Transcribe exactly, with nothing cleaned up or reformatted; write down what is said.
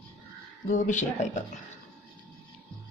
ഗോപി ഷേപ്പായി ഇപ്പം.